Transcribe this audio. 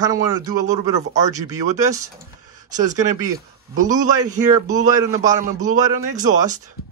Kind of want to do a little bit of RGB with this. So it's going to be blue light here, blue light on the bottom, and blue light on the exhaust.